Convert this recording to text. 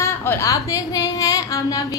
और आप देख रहे हैं आमना।